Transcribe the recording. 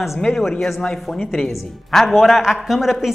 Melhorias no iPhone 13. Agora, a câmera principal